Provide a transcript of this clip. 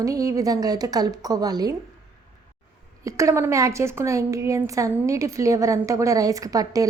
ఈ విధంగా అయితే కలుపుకోవాలి. ఇక్కడ మనం యాడ్ చేసుకున్న ఇంగ్రీడియంట్స్ అన్నిటి ఫ్లేవర్ అంతా కూడా రైస్కి పట్టే.